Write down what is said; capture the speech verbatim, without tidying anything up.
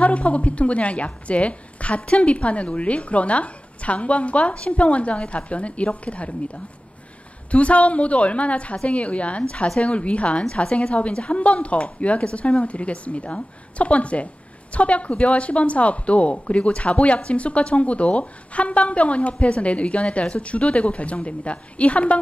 하루파고 피퉁군이라는 약제 같은 비판의 논리, 그러나 장관과 심평원장의 답변은 이렇게 다릅니다. 두 사업 모두 얼마나 자생에 의한, 자생을 위한 자생의 사업인지 한 번 더 요약해서 설명을 드리겠습니다. 첫 번째, 첩약 급여화 시범 사업도 그리고 자보약침 수가 청구도 한방병원 협회에서 낸 의견에 따라서 주도되고 결정됩니다. 이 한방